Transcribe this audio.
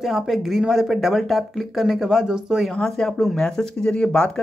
यहाँ पे ग्रीन वाले पे double tap click करने के बाद दोस्तों यहाँ से आप लोग मैसेज के जरिए बात कर।